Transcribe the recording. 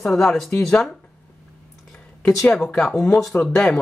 Stradale Stygian, che ci evoca un mostro demone.